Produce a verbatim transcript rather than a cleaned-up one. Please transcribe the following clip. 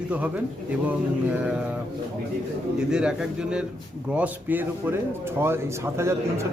হবেন এবং আহ, এদের এক একজনের গ্রস পেয়ের উপরে ছয় সাত হাজার তিনশো।